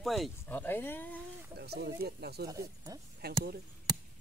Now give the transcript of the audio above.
ពេក អត់អីទេ ដាក់សួរទៅទៀត ដាក់សួរទៅទៀត ខាងសួរទៅ។